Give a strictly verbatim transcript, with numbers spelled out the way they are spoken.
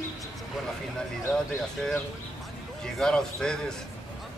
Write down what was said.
Con la finalidad de hacer llegar a ustedes.